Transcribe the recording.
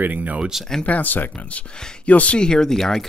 Creating nodes and path segments. You'll see here the icon.